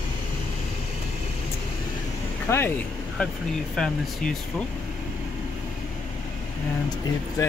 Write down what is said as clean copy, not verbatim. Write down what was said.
Okay, hopefully you found this useful, and if